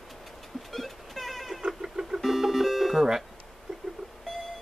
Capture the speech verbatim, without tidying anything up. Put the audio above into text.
Correct.